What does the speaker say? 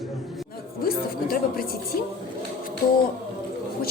На виставку треба прийти тим, хто.